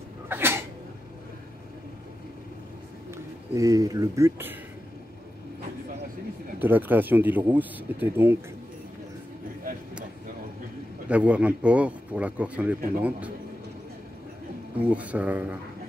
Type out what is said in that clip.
Et le but de la création d'Île Rousse était donc d'avoir un port pour la Corse indépendante, pour sa